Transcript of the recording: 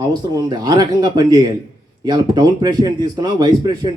అవసరం ఉంది. ఆ రకంగా పనిచేయాలి. ఇవాళ టౌన్ ప్రెసిడెంట్ తీసుకున్నా, వైస్ ప్రెసిడెంట్.